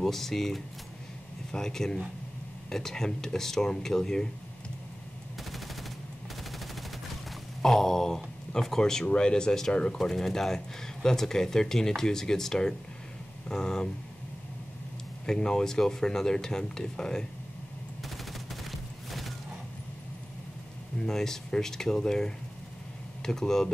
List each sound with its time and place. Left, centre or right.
0.0 s speech: centre
5.4 s machine gun: centre
7.6 s a sound: centre
9.0 s speech: centre
9.9 s speech: centre
15.2 s speech: centre
18.0 s fusillade: centre
21.0 s speech: centre